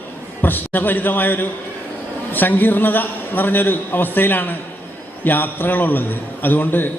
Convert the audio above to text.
പ്രശ്നഭരിതമായൊരു സങ്കീർണത നിറഞ്ഞൊരു അവസ്ഥയിലാണ് യാത്രകളുള്ളത്. അതുകൊണ്ട്.